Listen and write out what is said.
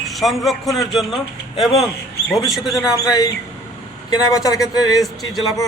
সংরক্ষণের জন্য এবং ভবিষ্যতে যেন আমরা এই কেনাবেচার ক্ষেত্রে রেজিস্ট্রি জেলা।